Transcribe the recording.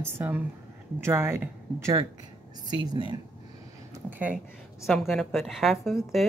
Some dried jerk seasoning. Okay, so I'm gonna put half of this.